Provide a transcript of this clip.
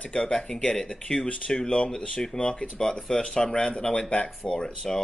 To go back and get it. The queue was too long at the supermarket to buy it the first time round, and I went back for it. So